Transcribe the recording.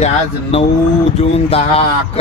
आज 9 जून 10, 11.